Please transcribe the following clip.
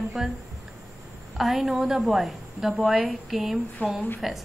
I know the boy. The boy came from Faisal.